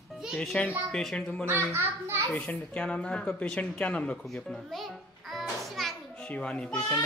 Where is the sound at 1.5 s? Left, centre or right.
Right.